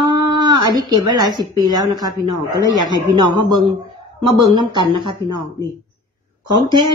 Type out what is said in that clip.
อันนี้เก็บไว้หลายสิบปีแล้วนะคะ พี่น้องก็เลยอยากให้พี่น้องมาเบิงนำกันนะคะ พี่น้องนี่ ของแท้